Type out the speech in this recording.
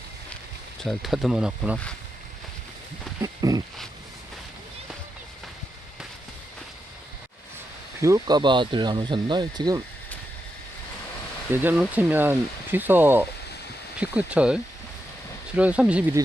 잘 타듬어 놨구나. 비 올까봐들 안 오셨나? 지금 예전으로 치면 피서 피크철 7월 31일.